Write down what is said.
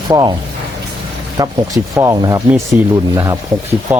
ฟอง กับ 60 ฟองนะครับ มี4รุ่นนะครับ 60 ฟอง